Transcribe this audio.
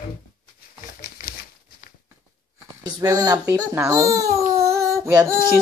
She's wearing a bib now. She's